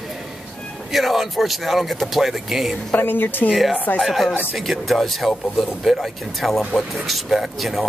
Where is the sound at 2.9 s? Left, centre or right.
Left.